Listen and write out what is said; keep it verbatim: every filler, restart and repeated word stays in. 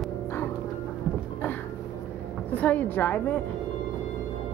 Is this how you drive it?